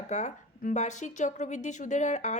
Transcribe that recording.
টাকা, বার্ষিক চক্রবৃদ্ধি সুদের হার।